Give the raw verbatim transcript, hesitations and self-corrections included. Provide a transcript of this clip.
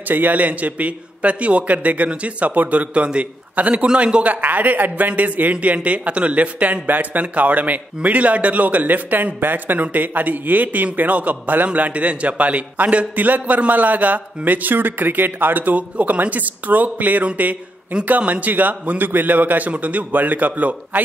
చెయ్యాలి అని చెప్పి ప్రతి ఒక్కరి దగ్గర నుంచి సపోర్ట్ దొరుకుతోంది. అతనికి ఉన్న ఇంకొక యాడెడ్ అడ్వాంటేజ్ ఏంటి అంటే అతను left hand batsmen కావడమే. మిడిల్ ఆర్డర్లో ఒక left hand batsmen ఉంటే అది ఏ టీం కైనా ఒక బలం లాంటిదే అని చెప్పాలి. అండ్ తిలక్ వర్మ లాగా మెచ్యూర్డ్ క్రికెట్ ఆడుతూ ఒక మంచి స్ట్రోక్ ప్లేయర్ ఉంటే ఇంకా మంచిగా ముందుకు వెళ్లే అవకాశం ఉంటుంది వరల్డ్ కప్లో.